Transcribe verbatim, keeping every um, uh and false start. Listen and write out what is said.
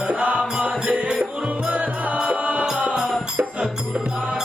माझे गुरुवरा. सद्गुरुनाथ.